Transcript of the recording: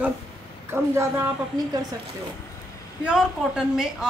कम ज़्यादा आप अपनी कर सकते हो। प्योर कॉटन में।